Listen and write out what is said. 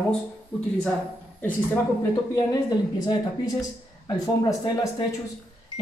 Utilizar el sistema completo Pianés de limpieza de tapices, alfombras, telas, techos.